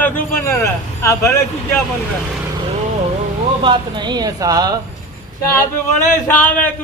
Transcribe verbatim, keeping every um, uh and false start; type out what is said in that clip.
लड्डू बन रहा है, आप भले की क्या बन रहा है? ओ वो बात नहीं है साहब। आप बड़े साहब है।